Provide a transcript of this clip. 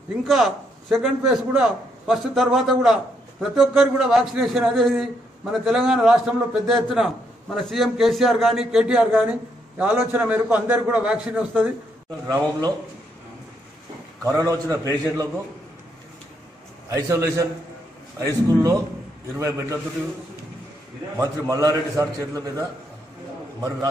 ఇంకా second phase కూడా first తర్వాత కూడా ప్రతి ఒక్కరు కూడా వ్యాక్సినేషన్ అనేది మన తెలంగాణ రాష్ట్రంలో పెద్ద ఎత్తున మన సీఎం కేసీఆర్ కానీ కేటీఆర్ కానీ ఆలోచన మేరకు అందరికీ కూడా వ్యాక్సిన్ వస్తుంది. గ్రామంలో కరోనా వచ్చిన పేషెంట్లకు ఐసోలేషన్ హై స్కూల్లో 20 బెడ్లతో మంత్రి మల్లారెడ్డి సార్ చేతుల మీద మరి.